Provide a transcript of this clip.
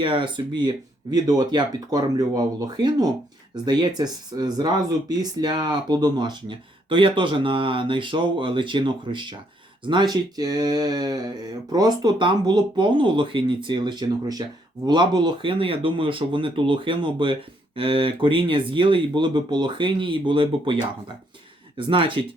Я собі відео, от я підкормлював лохину, здається, зразу після плодоношення. То я теж знайшов личинок хруща. Значить, просто там було повно в лохині цієї личинок хруща. Була б лохина, я думаю, що вони ту лохину би коріння з'їли і були би по лохині, і були би по ягодах. Значить,